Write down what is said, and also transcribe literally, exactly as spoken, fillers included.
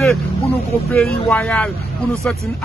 Pou nou gon peyi wayal, pou nou santi.